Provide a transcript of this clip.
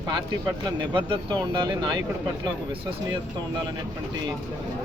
Party పట్ల నిబద్ధతతో ఉండాలి, నాయకుడి పట్ల ఒక విశ్వసనీయతతో ఉండాలనేటువంటి.